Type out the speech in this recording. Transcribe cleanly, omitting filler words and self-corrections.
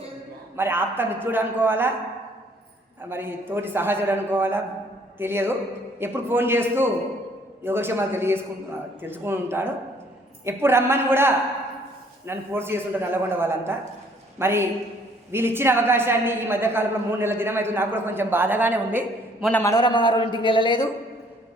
మరి ఆప్త మిత్రుడు అనుకోవాలా, మరి తోటి సహచరుడు అనుకోవాలా తెలియదు. ఎప్పుడు ఫోన్ చేస్తూ యోగక్షేమాలు తెలుసుకుని ఉంటాడు. ఎప్పుడు రమ్మని కూడా నన్ను ఫోర్స్ చేస్తుంటారు నల్లగొండ వాళ్ళంతా. మరి వీళ్ళు ఇచ్చిన అవకాశాన్ని ఈ మధ్యకాలంలో 3 నెలల దినం అవుతుంది, నాకు కూడా కొంచెం బాధగానే ఉంది. మొన్న మనోరమ గారు ఇంటికి వెళ్ళలేదు.